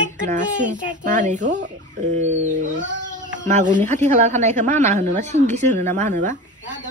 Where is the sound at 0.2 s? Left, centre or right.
Right.